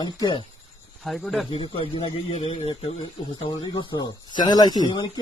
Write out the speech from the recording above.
মানিককে হাইকোর্টের যিনি কয়েকদিন আগে ইয়ে একটা উপস্থাপনা করছো চ্যানেল আইসি।